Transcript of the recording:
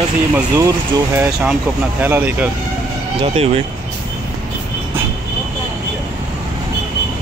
ये मज़दूर जो है शाम को अपना थैला लेकर जाते हुए।